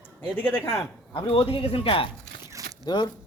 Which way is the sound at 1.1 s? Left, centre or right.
Left.